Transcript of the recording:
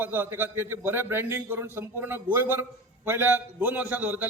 तेका तेचे बरें ब्रँडींग करून संपूर्ण गोंयभर पयल्या 2 वर्सां दवरतले.